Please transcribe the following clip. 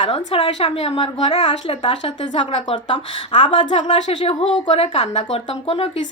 কারণ ছাড়া স্বামী আমার ঘরে আসলে তার সাথে ঝগড়া করতাম, আবার ঝগড়া শেষে হো করে কান্না করতাম। কোনো কিছু।